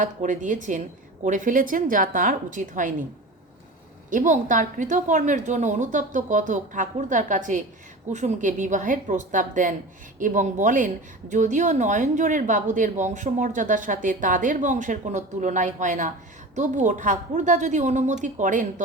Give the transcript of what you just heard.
করে ফেলেছেন যা তার উচিত হয়নি এবং তার কৃতকর্মের জন্য অনুতপ্ত কথক ঠাকুরদার কাছে কুসুমকে বিবাহের প্রস্তাব দেন এবং বলেন, যদিও নয়নজোড়ের বাবুদের বংশমর্যাদার সাথে তাদের বংশের কোনো তুলনাই হয় না, তবুও ঠাকুরদা যদি অনুমতি করেন।